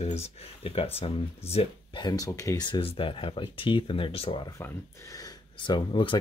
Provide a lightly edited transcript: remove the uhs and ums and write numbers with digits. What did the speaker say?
They've got some zip pencil cases that have like teeth, and they're just a lot of fun. So it looks like